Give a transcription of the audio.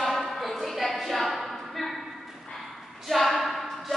Go take that jump. Come here. Jump.